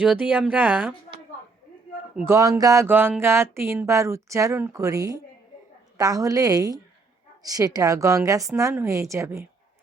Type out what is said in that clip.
যদি আমরা গঙ্গা গঙ্গা তিনবার উচ্চারণ করি, তাহলেই সেটা গঙ্গা স্নান হয়ে যাবে।